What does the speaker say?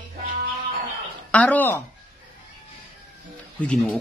Aro. Uy, Ginoo.